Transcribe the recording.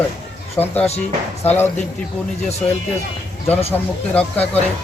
সন্ত্রাসী সালাউদ্দিন টিপু নিজে সোহেলকে জনসম্মুখে রক্ষা করে।